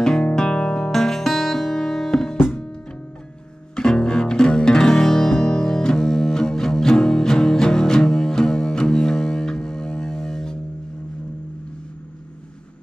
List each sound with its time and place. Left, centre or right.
0.0 s music: centre
0.9 s music: centre
3.7 s music: centre